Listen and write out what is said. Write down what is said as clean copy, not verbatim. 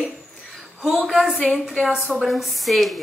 Rugas entre as sobrancelhas.